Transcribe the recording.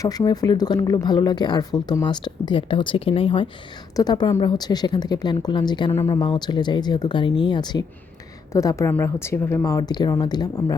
সবসময় ফুলের দোকানগুলো ভালো লাগে, আর ফুল তো মাস্ট দিয়ে একটা হচ্ছে কেনাই হয়। তো তারপর আমরা হচ্ছে সেখান থেকে প্ল্যান করলাম যে কেননা আমরা মাও চলে যাই, যেহেতু গাড়ি নিয়েই আছি। তো তারপর আমরা হচ্ছে এভাবে মাওয়ার দিকে রওনা দিলাম। আমরা।